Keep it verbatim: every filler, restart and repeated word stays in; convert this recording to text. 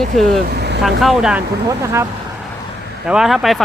นี่คือทางเข้าด่านขุนทดนะครับ แต่ว่าถ้าไป